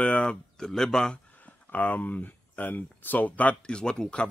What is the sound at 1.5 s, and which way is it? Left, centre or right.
Speech, left.